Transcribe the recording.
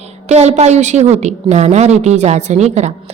ते अल्पायुषी होते. नाना रीती जाचणी करा.